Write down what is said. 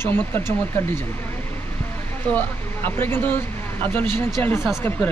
চমৎকার চমৎকার ডিজাইন। তো আপনারা কিন্তু আফজাল হোসেনের চ্যানেলটি সাবস্ক্রাইব করে।